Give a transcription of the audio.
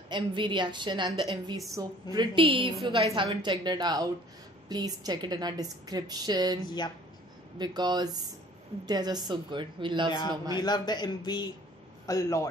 MV reaction, and the MV is so pretty. If you guys haven't checked it out, please check it in our description. Yep. Because they're just so good. We love Snowman. We love the MV a lot.